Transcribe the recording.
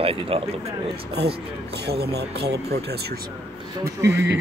All the protesters. Oh, call them up. Call up protesters.